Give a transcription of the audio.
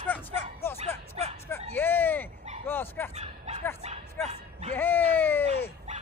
Scratch, scratch, go, scratch, scratch, scratch, yeah! Go, scratch, scratch, scratch, yeah!